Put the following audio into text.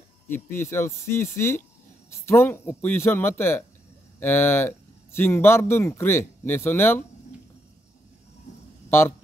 APHLC si strong opposition mate chingbardun kre national